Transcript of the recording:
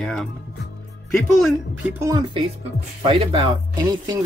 Yeah. People on Facebook fight about anything.